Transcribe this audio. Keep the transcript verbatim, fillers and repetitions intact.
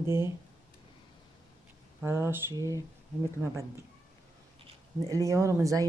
عندي فراشي ومثل ما بدي نقليهم ومنزين.